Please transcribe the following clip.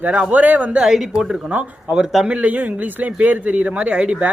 அவரே வந்து ஐடி போட்டிருக்கணும். அவர் தமிழ்லையும் இங்கிலீஷ்லையும் பேர் தெரிகிற மாதிரி ஐடி.